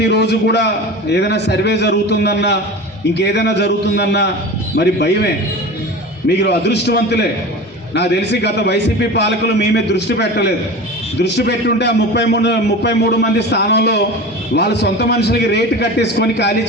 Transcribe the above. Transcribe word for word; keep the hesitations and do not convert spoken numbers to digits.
రోజు కూడా ఏదైనా సర్వే జరుగుతుందన్నా, ఇంకేదైనా జరుగుతుందన్నా మరి భయమే. మీరు అదృష్టవంతులే. నాకు తెలిసి గత వైసీపీ పాలకులు మేమే దృష్టి పెట్టలేదు. దృష్టి పెట్టుంటే ఆ ముప్పై మూడు ముప్పై మూడు మంది స్థానంలో వాళ్ళ సొంత మనుషులకి రేటు కట్టేసుకొని ఖాళీ.